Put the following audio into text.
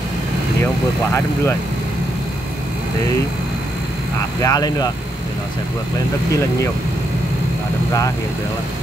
Nếu vượt quá 250 thì áp ga lên nữa thì nó sẽ vượt lên rất chi là nhiều và đâm ra hiện tượng là.